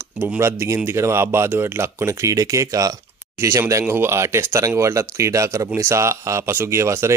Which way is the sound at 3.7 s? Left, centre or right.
Right.